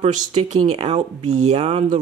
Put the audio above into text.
Sticking out beyond the